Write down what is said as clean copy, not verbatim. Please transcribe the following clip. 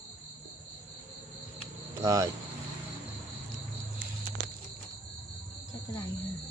Rồi. Chắc cái này hả?